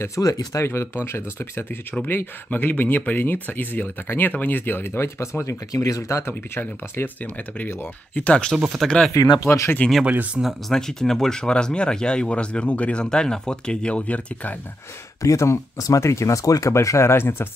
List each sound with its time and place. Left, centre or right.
0.0 s speech: left
5.2 s speech: left
6.2 s speech: left
7.2 s speech: left
8.5 s speech: centre
8.8 s speech: centre
9.1 s speech: left
9.8 s speech: left
10.4 s speech: right
10.7 s speech: centre; by 14.6 s left
15.2 s speech: left